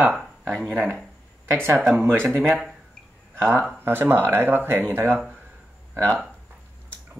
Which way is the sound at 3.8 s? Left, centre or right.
Right.